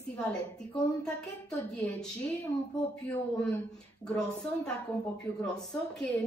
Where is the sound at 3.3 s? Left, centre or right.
Centre.